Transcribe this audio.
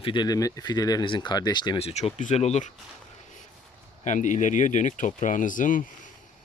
Fidelerinizin kardeşlemesi çok güzel olur. Hem de ileriye dönük toprağınızın